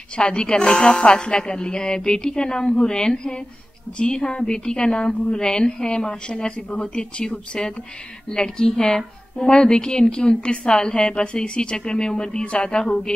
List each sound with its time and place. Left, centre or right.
0.1 s a woman's voice: left